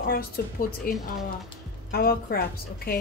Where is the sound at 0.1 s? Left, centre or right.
Left.